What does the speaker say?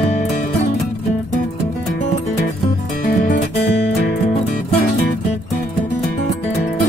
(no speech)